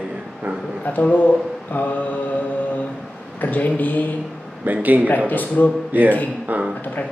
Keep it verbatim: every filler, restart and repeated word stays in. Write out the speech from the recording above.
Iya. Heeh. Atau lu eh, kerjain di Banking gitu. Practice group Iya, heeh. banking atau.